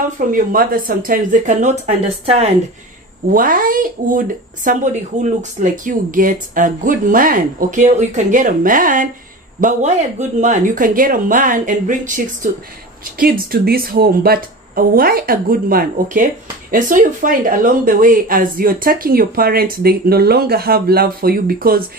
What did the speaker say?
From your mother, sometimes they cannot understand why would somebody who looks like you get a good man, okay? You can get a man, but why a good man? You can get a man and bring kids to this home, but why a good man, okay? And so you find along the way, as you're attacking your parents, they no longer have love for you because